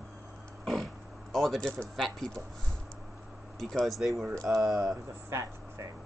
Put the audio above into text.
All the different fat people. Because they were, The fat thing.